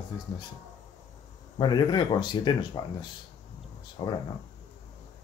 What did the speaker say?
Entonces, no sé. Bueno, yo creo que con 7 nos sobra, ¿no?